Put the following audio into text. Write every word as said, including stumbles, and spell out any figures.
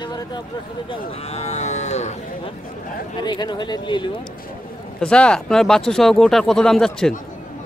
আচ্ছা, আপনার বাচ্চা সহ গরুটার কত দাম যাচ্ছেন?